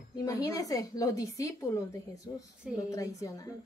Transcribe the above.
Imagínense, los discípulos de Jesús lo traicionaron.